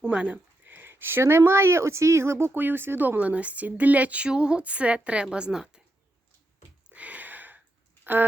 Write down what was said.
У мене, що немає оцієї глибокої усвідомленості, для чого це треба знати.